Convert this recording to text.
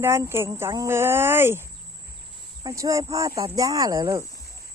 เดินเก่งจังเลย มาช่วยพ่อตัดหญ้าเหรอลูก?